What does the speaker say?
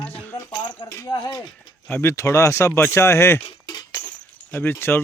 जंगल पार कर दिया है। अभी थोड़ा सा बचा है, अभी चल।